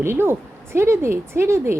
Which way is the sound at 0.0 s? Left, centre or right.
Right.